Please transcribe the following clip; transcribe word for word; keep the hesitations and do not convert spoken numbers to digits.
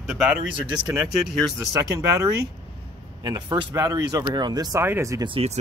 The batteries are disconnected. Here's the second battery. And the first battery is over here on this side. As you can see, it's